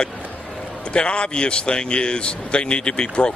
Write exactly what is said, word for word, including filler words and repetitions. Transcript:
The obvious thing is they need to be broken.